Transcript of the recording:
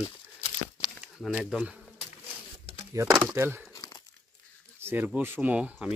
Mane ekdom iyot total serbo sumo ami.